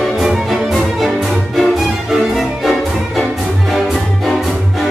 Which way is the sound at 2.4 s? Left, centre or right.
Centre.